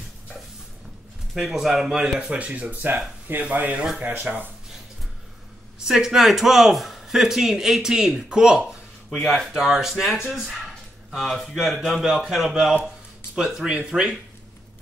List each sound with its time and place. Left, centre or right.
1.3 s a man's voice: centre
2.1 s speech: centre
5.9 s a man's voice: centre
12.8 s a sound: centre
13.7 s a man's voice: centre